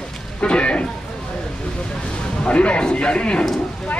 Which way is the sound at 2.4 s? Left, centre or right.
Left.